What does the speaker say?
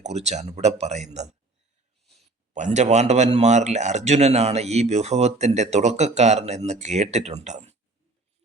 കുറിച്ചാണ് ഇവിടെ പറയുന്നത്. പഞ്ചപാണ്ഡവന്മാരിൽ അർജുനനാണ് ഈ വിഭവത്തിന്റെ തുടക്കക്കാരൻ എന്ന് കേട്ടിട്ടുണ്ട്.